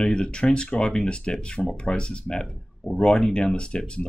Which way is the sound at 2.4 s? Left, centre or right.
Centre.